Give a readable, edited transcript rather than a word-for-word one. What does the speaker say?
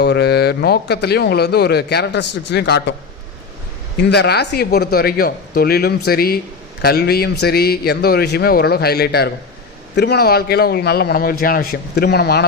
ஒரு நோக்கத்துலேயும் உங்களை வந்து ஒரு கேரக்டரிஸ்டிக்ஸ்லையும் காட்டும். இந்த ராசியை பொறுத்த வரைக்கும் தொழிலும் சரி கல்வியும் சரி எந்த ஒரு விஷயமே ஓரளவு ஹைலைட்டாக இருக்கும். திருமண வாழ்க்கையில் உங்களுக்கு நல்ல மனமகிழ்ச்சியான விஷயம். திருமணமான